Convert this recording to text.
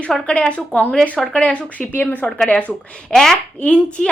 সরকারে আসুক, কংগ্রেস সরকারে আসুক, সিপিএম সরকারে আসুক, 1 ইঞ্চি।